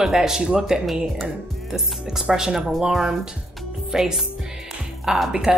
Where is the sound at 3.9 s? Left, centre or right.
Centre.